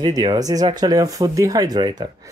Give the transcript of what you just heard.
Videos is actually a food dehydrator.